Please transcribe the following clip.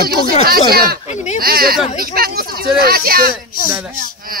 就是他家，哎，你办公室就是他家。来来。